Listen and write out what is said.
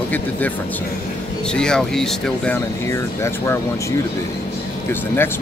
Look at the difference though. See how he's still down in here? That's where I want you to be. Because the next